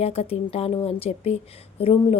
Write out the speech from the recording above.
అయ్యాక తింటాను అని చెప్పి రూమ్లో.